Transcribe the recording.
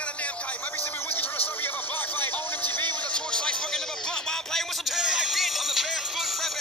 Got a damn kite. Might be sipping whiskey, trying to start me up a bar fight. On MTV with a torchlight, smoking up a blunt while I'm playing with some terror like bitch. I'm the barefoot rapper.